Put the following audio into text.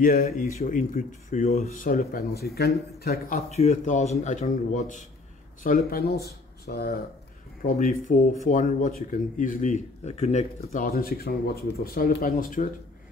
Here is your input for your solar panels. It can take up to 1,800 watts solar panels, so probably for 400 watts you can easily connect 1,600 watts worth of solar panels to it.